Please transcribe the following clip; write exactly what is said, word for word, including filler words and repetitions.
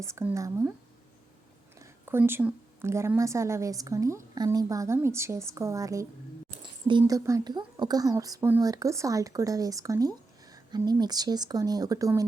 వేసుకుందాము. కొంచెం గరం మసాలా వేసుకొని అన్నీ బాగా మిక్స్ చేసుకోవాలి. దీంతోపాటు ఒక హాఫ్ స్పూన్ వరకు సాల్ట్ కూడా వేసుకొని అన్నీ మిక్స్ చేసుకొని ఒక టూ మినిట్స్.